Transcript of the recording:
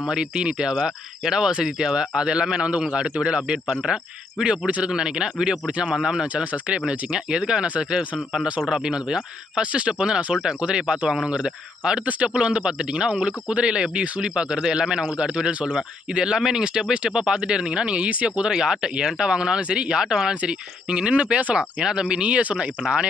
மாதிரி தீனி தேவை, இட வசதி தேவை, அது எல்லாமே நான் வந்து உங்களுக்கு அடுத்த வீடியோவில் அப்டேட் பண்ணுறேன். வீடியோ பிடிச்சிருக்குன்னு நினைக்கிறேன். வீடியோ பிடிச்சா மறந்தாமல் நான் சேனல் சப்ஸ்கிரைப் பண்ணி வச்சுக்கோங்க. எதுக்காக நான் சப்ஸ்கிரைப் பண்ண சொல்கிறேன் அப்படின்னு வந்து பார்த்தீங்கன்னா, ஃபஸ்ட்டு ஸ்டெப் வந்து நான் சொல்லிட்டேன் குதிரையை பார்த்து வாங்கணுங்கிறது. அடுத்த ஸ்டெப்பில் வந்து பார்த்துட்டிங்கன்னா உங்களுக்கு குதிரையில் எப்படி சுழி பார்க்குறது எல்லாமே நான் உங்களுக்கு அடுத்த வீடியோவில் சொல்லுவேன். இது எல்லாமே நீங்கள் ஸ்டெப் பை ஸ்டெப்பாக பார்த்துட்டே இருந்தீங்கன்னா நீங்கள் ஈஸியாக குதிரை யார்கிட்ட என்கிட்ட வாங்கினாலும் சரி யார்கிட்ட வாங்கினாலும் சரி நீங்கள் நின்று பேசலாம். ஏன்னா தம்பி நீயே சொன்ன, இப்போ நானே.